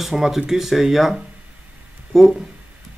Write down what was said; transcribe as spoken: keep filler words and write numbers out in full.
Son matricule, c'est I A O.